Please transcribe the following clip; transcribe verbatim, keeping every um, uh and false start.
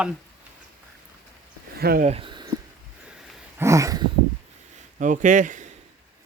เออ โอเค.